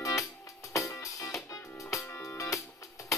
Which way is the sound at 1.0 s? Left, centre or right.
Left.